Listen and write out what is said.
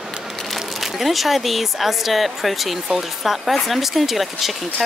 I'm going to try these Asda protein folded flatbreads, and I'm just going to do like a chicken curry.